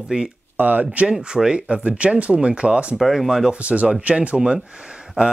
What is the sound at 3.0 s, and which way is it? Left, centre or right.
Speech, centre.